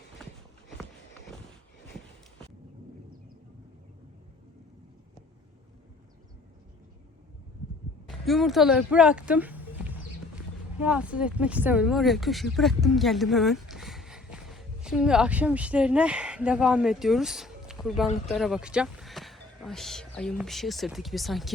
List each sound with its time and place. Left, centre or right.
8.2 s speech: centre